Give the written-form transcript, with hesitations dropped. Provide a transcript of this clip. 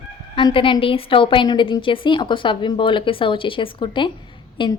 అంతేనండి, స్టవ్ పై నుండి దించేసి ఒక సర్వింగ్ బౌల్కి సర్వ్ చేసేసుకుంటే.